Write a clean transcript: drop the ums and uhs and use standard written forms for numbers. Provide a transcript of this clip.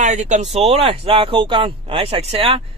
Này thì cần số này, ra khâu căng, đấy, sạch sẽ.